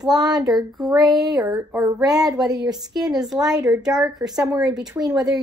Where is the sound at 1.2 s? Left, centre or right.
Centre.